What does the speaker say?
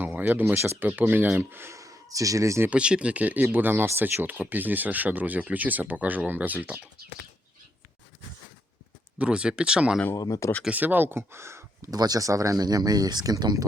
Я думаю, зараз поміняємо ці железні подшипники, і буде у нас все чітко. Пізніше ще, друзі, включуся, покажу вам результат. Друзі, підшаманили ми трошки сівалку. 2 часа времени ми її з кентом.